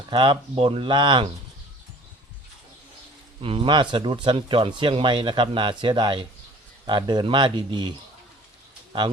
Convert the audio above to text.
ครับบนล่าง มาสะดุดสัญจรเชียงใหม่นะครับน่าเสียดาย เดินมาดีๆ